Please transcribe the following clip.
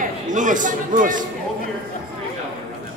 Lewis. Hold here.